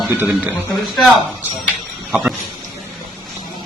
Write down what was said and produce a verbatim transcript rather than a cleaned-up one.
দুইটা তিনটা। আপনার।